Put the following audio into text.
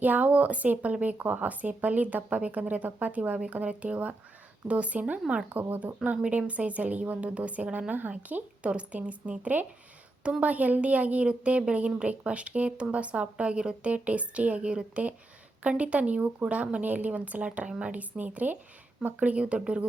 ಯಾವ ಸೇಪಲ್ಲಿ ಬೇಕೋ ಆ ಸೇಪಲ್ಲಿ ದಪ್ಪ ಬೇಕಂದರೆ ದಪ್ಪ, ತೆಳುವ ಬೇಕಂದರೆ ತೆಳುವ ದೋಸೆನ ಮಾಡ್ಕೋಬೋದು. ನಾನು ಮೀಡಿಯಮ್ ಸೈಜಲ್ಲಿ ಈ ಒಂದು ದೋಸೆಗಳನ್ನು ಹಾಕಿ ತೋರಿಸ್ತೀನಿ ಸ್ನೇಹಿತರೆ. ತುಂಬ ಹೆಲ್ದಿಯಾಗಿ ಇರುತ್ತೆ, ಬೆಳಗಿನ ಬ್ರೇಕ್ಫಾಸ್ಟ್ಗೆ ತುಂಬ ಸಾಫ್ಟಾಗಿರುತ್ತೆ, ಟೇಸ್ಟಿಯಾಗಿರುತ್ತೆ. ಖಂಡಿತ ನೀವು ಕೂಡ ಮನೆಯಲ್ಲಿ ಒಂದು ಸಲ ಟ್ರೈ ಮಾಡಿ ಸ್ನೇಹಿತರೆ. ಮಕ್ಕಳಿಗೂ ದೊಡ್ಡವ್ರಿಗೂ.